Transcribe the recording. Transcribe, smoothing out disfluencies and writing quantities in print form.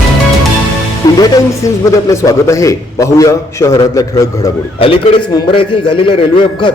India times news मध्ये आपले स्वागत आहे. पाहूया शहरातल्या ठळक घडामोडी. अलीकडेच मुंब्रा येथील झालेल्या रेल्वे अपघात.